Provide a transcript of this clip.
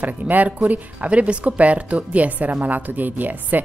Freddie Mercury avrebbe scoperto di essere ammalato di AIDS.